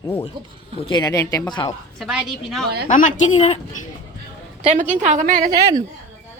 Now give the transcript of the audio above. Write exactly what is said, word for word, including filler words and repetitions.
โอ้ยบูเจนะแดงเต็มปะเขา สบายดีพี่น้อง มามากินนี่ละ เทนมากินข้าวกับแม่นะเทน.